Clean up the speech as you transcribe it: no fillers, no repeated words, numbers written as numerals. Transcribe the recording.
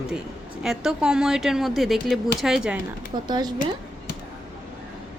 এত কম ওয়েটের মধ্যে দেখলে বোঝাই যায় না। কত আসবে?